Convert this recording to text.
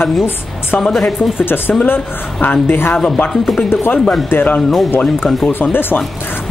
I've used some other headphones which are similar and they have a button to pick the call, but there are no volume controls on this one.